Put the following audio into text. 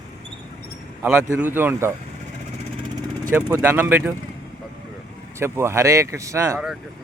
అలా తిరుగుతూ ఉంటావు. చెప్పు, దండం పెట్టు, చెప్పు. హరే కృష్ణ.